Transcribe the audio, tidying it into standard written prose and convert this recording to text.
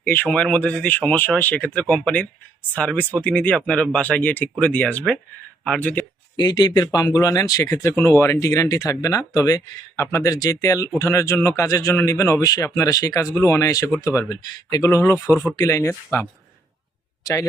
এই সময়ের মধ্যে যদি সমস্যা হয়, সেক্ষেত্রে কোম্পানির সার্ভিস প্রতিনিধি আপনার বাসায় গিয়ে ঠিক করে দিয়ে আসবে। আর যদি এই টাইপের পাম্পগুলো নেন, সেক্ষেত্রে কোনো ওয়ারেন্টি গ্যারান্টি থাকবে না। তবে আপনাদের যে তেল উঠানোর জন্য কাজের জন্য নেবেন, অবশ্যই আপনারা সেই কাজগুলো অনায়াসে করতে পারবেন। এগুলো হলো 440 লাইনের পাম্প। চাইলে।